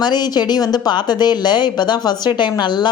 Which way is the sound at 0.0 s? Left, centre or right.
Left.